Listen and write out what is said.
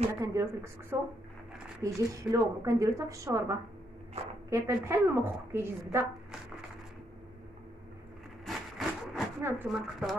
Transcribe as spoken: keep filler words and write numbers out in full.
كنديرو في الكسكسو كيجي حلو، وكنديرو حتى في الشوربة كيطيب بحال المخ، كيجي زبدة. ها نتوما نقطعوها.